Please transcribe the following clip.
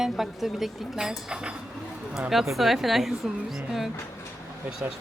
Baktığı bileklikler. Ha, Galatasaray falan yazılmış. Evet. Beşiktaş.